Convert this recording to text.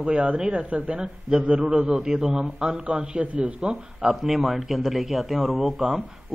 को याद नहीं रख सकते ना, जब ज़रूरत होती है तो हम अनकॉन्शियसली उसको अपने माइंड के अंदर लेके आते हैं और वो काम।